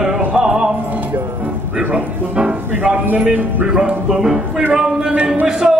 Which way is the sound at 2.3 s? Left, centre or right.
Right.